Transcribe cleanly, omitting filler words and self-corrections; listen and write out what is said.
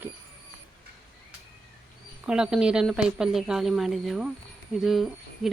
ಕೊಳಕು ನೀರನ್ನು ಪೈಪಲ್ಲಿ ಖಾಲಿ ಮಾಡಿದೆವು. ಇದು.